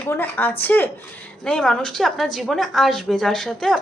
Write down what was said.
জীবনে আছে না এই মানুষটি আপনার জীবনে আসবে যার সাথে।